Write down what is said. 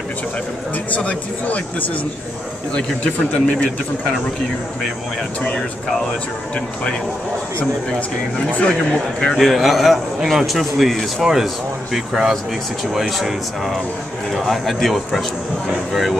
Championship type of. So, like, do you feel like this isn't like you're different than maybe a different kind of rookie who may have only had 2 years of college or didn't play in some of the biggest games? I mean, do you feel like you're more prepared? Yeah, you know, truthfully, as far as big crowds, big situations, you know, I deal with pressure, very well.